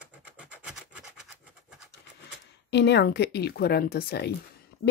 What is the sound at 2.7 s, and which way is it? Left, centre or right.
Speech, left.